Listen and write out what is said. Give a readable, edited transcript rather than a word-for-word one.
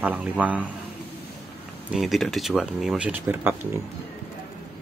Palang 5. Ini tidak dijual, ini mesin spare part ini.